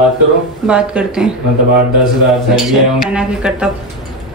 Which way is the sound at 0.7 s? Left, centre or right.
Centre.